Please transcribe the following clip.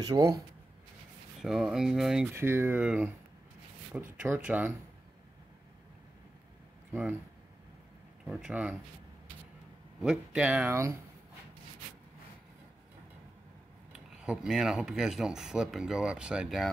Usual. So I'm going to put the torch on. Come on. Torch on. Look down. I hope you guys don't flip and go upside down.